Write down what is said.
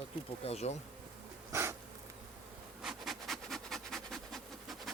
Tu pokażą.